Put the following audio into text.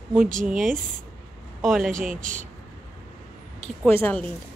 Mudinhas. Olha, gente, que coisa linda.